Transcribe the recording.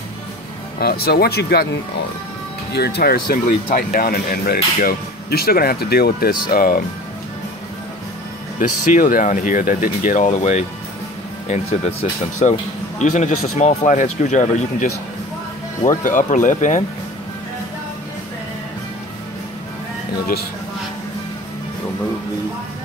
So once you've gotten your entire assembly tightened down and ready to go, you're still going to have to deal with this seal down here that didn't get all the way into the system. So using just a small flathead screwdriver, you can just work the upper lip in, and you'll move the